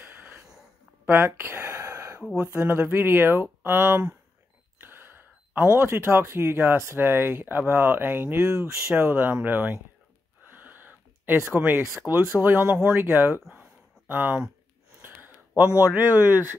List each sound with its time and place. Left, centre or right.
1.0 s speech: right
1.7 s a sound: right
2.3 s speech: right
2.9 s speech: right
5.5 s speech: right
5.8 s speech: right
8.9 s speech: right
10.5 s a sound: right
12.4 s speech: right
15.0 s a sound: right
15.9 s speech: right